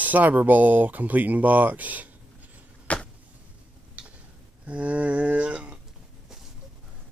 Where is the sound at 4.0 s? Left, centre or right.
Right.